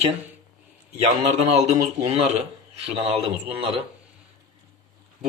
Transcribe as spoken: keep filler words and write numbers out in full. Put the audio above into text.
Yanlardan aldığımız unları, şuradan aldığımız unları.